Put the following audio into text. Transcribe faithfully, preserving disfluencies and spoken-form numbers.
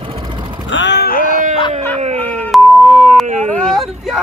Ah! Caralho, viado.